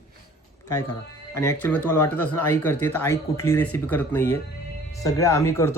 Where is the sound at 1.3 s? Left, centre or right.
Centre.